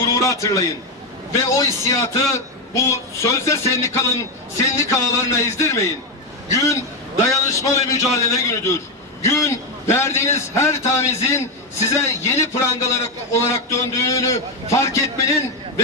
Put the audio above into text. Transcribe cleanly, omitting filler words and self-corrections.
Gururu hatırlayın. Ve o hissiyatı bu sözde sendikanın sendikalarına ezdirmeyin. Gün dayanışma ve mücadele günüdür. Gün verdiğiniz her tavizin size yeni prangalar olarak döndüğünü fark etmenin ve